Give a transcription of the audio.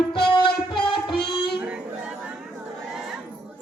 தோள் போற்றி.